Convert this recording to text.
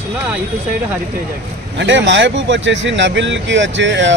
ఇటు సైడ్ హరితేజ. అంటే మహబూబ్ వచ్చేసి నబిల్ కి వచ్చి.